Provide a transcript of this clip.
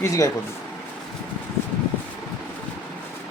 ఈజీగా అయిపోద్ది.